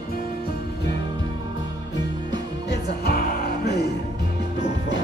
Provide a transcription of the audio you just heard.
It's a heartbreak.